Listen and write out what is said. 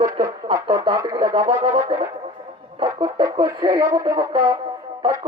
আর তোর দাঁত গুলা গাবা গাবা কেন? ঠাকুর ঠাকুর সেই হবে বোকা। ঠাকুর।